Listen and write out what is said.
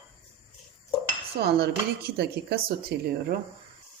Soğanları 1-2 dakika soteliyorum.